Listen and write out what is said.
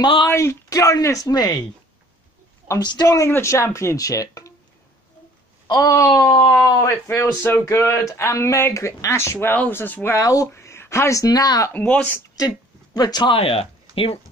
My goodness me! I'm stealing the championship. Oh, it feels so good. And Meg Ashwells as well has now did retire. He.